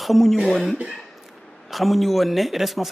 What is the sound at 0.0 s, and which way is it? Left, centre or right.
A man's voice, centre.